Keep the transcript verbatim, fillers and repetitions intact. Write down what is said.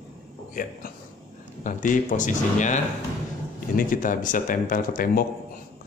Ya. Nanti posisinya ini kita bisa tempel ke tembok.